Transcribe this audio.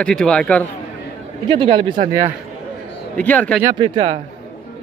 Di dua ekor. Iki tunggal pisan ya. Iki harganya beda.